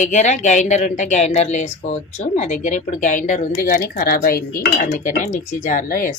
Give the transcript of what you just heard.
దగ్గర గ్రైండర్ ఉంటే గ్రైండర్లో వేసుకోవచ్చు. నా దగ్గర ఇప్పుడు గ్రైండర్ ఉంది కానీ ఖరాబ్ అయింది, అందుకనే మిక్సీ జార్లో వేస్తాను.